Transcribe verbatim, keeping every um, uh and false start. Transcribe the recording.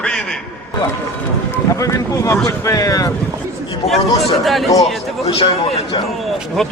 Аби він був, мабуть, би. І повернувся до звичайного життя.